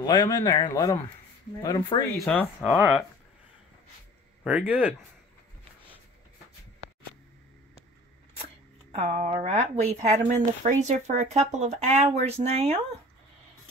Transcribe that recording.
Lay them in there and let them freeze, huh? All right. Very good. All right, we've had them in the freezer for a couple of hours now.